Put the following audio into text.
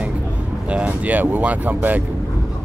And yeah, we want to come back.